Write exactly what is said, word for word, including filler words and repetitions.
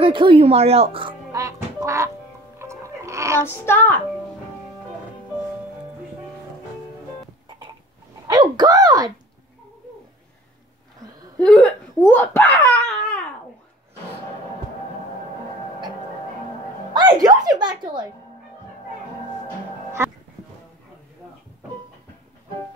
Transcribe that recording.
Gonna kill you, Mario. Now stop. Oh God! Wow! I got you back to life.